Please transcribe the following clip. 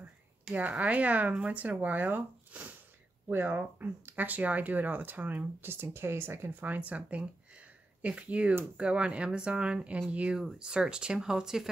Yeah, I once in a while will, actually I do it all the time, just in case I can find something. If you go on Amazon and you search Tim Holtz.